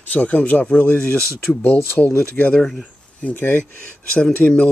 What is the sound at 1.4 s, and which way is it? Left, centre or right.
Speech, left.